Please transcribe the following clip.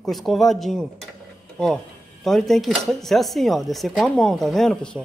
Ficou escovadinho, ó. Então ele tem que ser assim, ó, descer com a mão, tá vendo, pessoal?